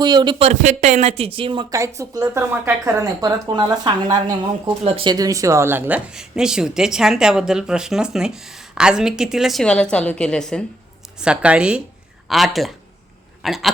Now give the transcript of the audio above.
एवढी परफेक्ट आहे ना तिची, मग काय चुकलं तर मग काय खरं नाही, परत कोणाला सांगणार नाही, म्हणून खूप लक्ष देऊन शिवावं लागलं. नाही, शिवते छान, त्याबद्दल प्रश्नच नाही. आज मी कितीला शिवायला चालू केले असेल? सकाळी 8ला आणि.